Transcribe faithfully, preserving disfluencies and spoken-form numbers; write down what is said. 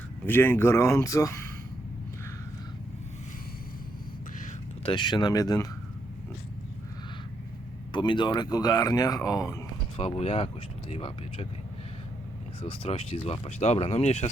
W dzień gorąco. Tu też się nam jeden pomidorek ogarnia. O, słabo jakoś tutaj łapie, czekaj. Nie chcę ostrości złapać. Dobra, no mniejsza.